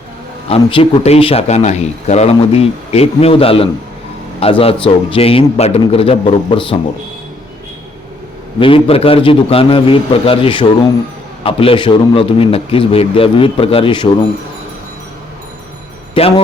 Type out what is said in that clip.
आमची कुठेही शाखा नाही. कराडमध्ये एकमेव दालन आझाद चौक, जय हिंद पाटणकरच्या बरोबर समोर. विविध प्रकारची दुकानं, विविध प्रकारचे शोरूम. आपल्या शोरूमला तुम्ही नक्कीच भेट द्या. विविध प्रकारचे शोरूम. त्यामुळे.